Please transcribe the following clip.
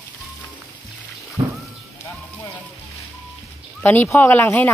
ตอนนี้พ่อกำลังให้น้